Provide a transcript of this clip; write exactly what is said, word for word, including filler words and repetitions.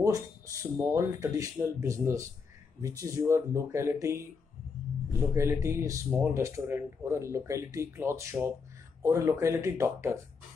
Most small traditional business, which is your locality, locality small restaurant or a locality cloth shop or a locality doctor.